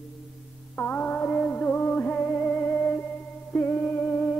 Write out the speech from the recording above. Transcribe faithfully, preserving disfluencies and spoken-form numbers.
आरज़ू है।